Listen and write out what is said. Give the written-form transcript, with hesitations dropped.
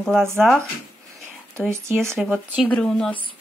Глазах. То есть, если вот тигры у нас